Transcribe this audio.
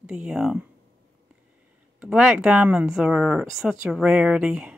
The black diamonds are such a rarity.